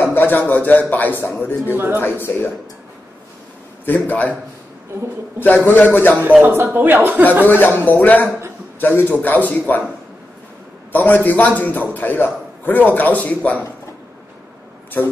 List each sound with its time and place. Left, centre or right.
0.0 s a man's voice: left
3.8 s a man's voice: left
5.7 s a man's voice: left
6.2 s speech: right
7.4 s a man's voice: left
10.9 s a man's voice: left
15.0 s a man's voice: left